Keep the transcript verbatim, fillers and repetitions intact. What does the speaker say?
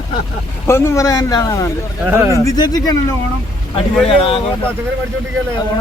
ഒന്നും പറയാനില്ല എന്നാണ് പറഞ്ഞത്. അപ്പൊ ബിന്ദു ചേച്ചിക്കാണല്ലോ ഓണം അടിപൊളിയാണ്, ആഘോഷം. പച്ചക്കറി മേടിച്ചോണ്ടിരിക്കല്ലേ.